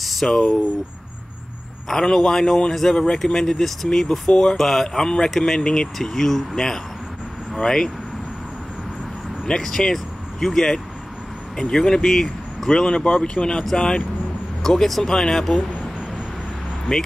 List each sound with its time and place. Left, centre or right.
0.0 s a sound: centre
1.9 s speech: centre
9.5 s speech: centre
14.6 s speech: centre
16.9 s speech: centre